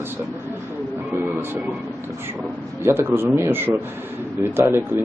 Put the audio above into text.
Появилася. Так що я так розумію, що Віталік він.